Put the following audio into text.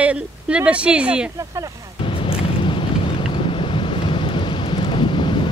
نلبس شي زين.